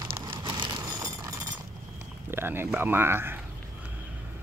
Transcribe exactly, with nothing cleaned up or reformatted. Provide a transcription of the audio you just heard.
Ya, ini Bama.